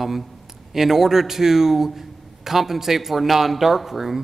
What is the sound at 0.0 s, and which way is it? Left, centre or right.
A man's voice, centre.